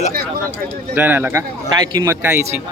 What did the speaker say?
जाण्याला का? काय किंमत काय याची?